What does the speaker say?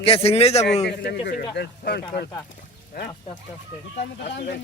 Casing নিয়ে যাবো। আস্তে আস্তে আস্তে।